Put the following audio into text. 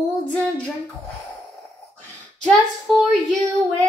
Golden drink just for you.